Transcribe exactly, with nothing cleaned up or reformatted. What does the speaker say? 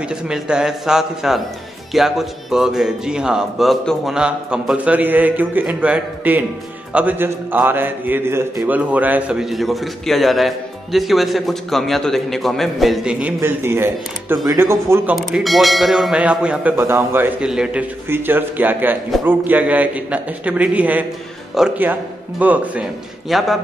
Features मिलता है, साथ ही साथ क्या कुछ बग है। जी हाँ, बग तो होना कंपलसरी है क्योंकि एंड्रॉयड टेन अभी जस्ट आ रहा है, धीरे धीरे स्टेबल हो रहा है, सभी चीज़ों को फिक्स किया जा रहा है, जिसकी वजह से कुछ कमियां तो देखने को हमें मिलती ही मिलती है। तो वीडियो को full complete watch करें और मैं आपको यहाँ पे बताऊंगा इसके लेटेस्ट फीचर्स क्या क्या इंप्रूव किया गया है, कितना स्टेबिलिटी है और क्या बग्स हैं। यहाँ पे आप।